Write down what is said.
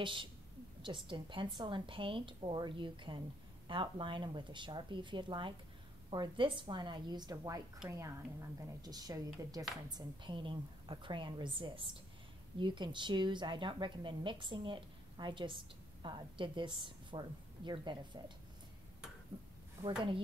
Just in pencil and paint, or you can outline them with a Sharpie if you'd like. Or this one, I used a white crayon, and I'm going to just show you the difference in painting a crayon resist. You can choose. I don't recommend mixing it. I just did this for your benefit. We're going to